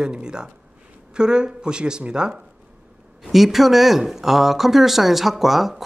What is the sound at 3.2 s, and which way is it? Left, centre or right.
Speech, centre.